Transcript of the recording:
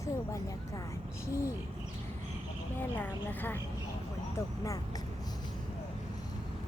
คือบรรยากาศที่ แม่น้ำนะคะฝนตกหนัก